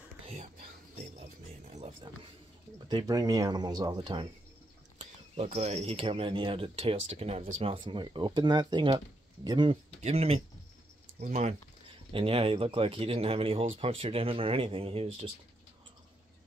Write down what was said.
Yep, they love me and I love them. But they bring me animals all the time. Look, like he came in, he had a tail sticking out of his mouth. I'm like, open that thing up. Give him to me. It was mine. And yeah, he looked like he didn't have any holes punctured in him or anything. He was just...